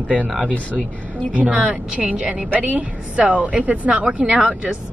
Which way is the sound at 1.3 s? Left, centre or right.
Right.